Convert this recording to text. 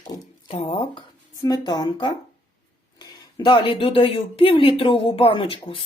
Так, сметанка. Далі додаю півлітрову баночку.